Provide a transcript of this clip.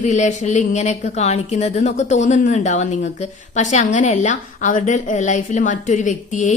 റിലേഷനിൽ ഇങ്ങനെയൊക്കെ കാണിക്കുന്നത് എന്നൊക്കെ തോന്നുന്നുണ്ടാവാം നിങ്ങൾക്ക്. പക്ഷെ അങ്ങനെയല്ല, അവരുടെ ലൈഫിൽ മറ്റൊരു വ്യക്തിയെ.